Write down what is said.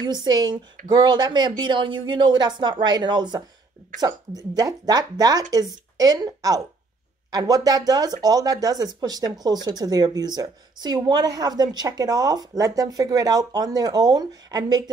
You saying, girl, that man beat on you, you know that's not right, and all this stuff. So that is in, out. And what that does, all that does is push them closer to their abuser. So you want to have them check it off, let them figure it out on their own, and make